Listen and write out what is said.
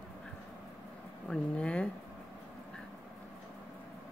1.